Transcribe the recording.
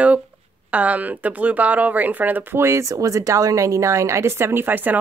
The blue bottle right in front of the Poise was $1.99. I had a 75 cent off.